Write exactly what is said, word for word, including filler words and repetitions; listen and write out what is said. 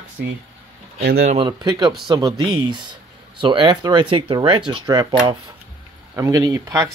And then I'm gonna pick up some of these. So after I take the ratchet strap off, I'm gonna epoxy.